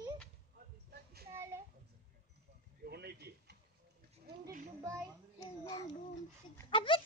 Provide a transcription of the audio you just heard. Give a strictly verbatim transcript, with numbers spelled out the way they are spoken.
One eighty. In Dubai, boom.